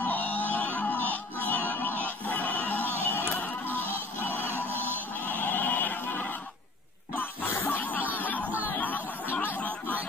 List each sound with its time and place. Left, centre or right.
0.0 s music: left
4.3 s music: right
5.2 s a sound: left
7.6 s a sound: left
8.1 s music: left
9.6 s music: left